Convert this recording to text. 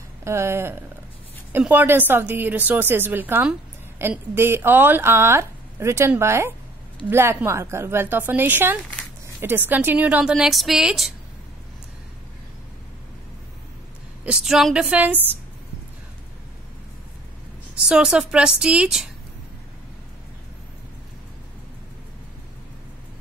Importance of the resources will come, and they all are written by black marker. Wealth of a Nation. It is continued on the next page. Strong defense, source of prestige.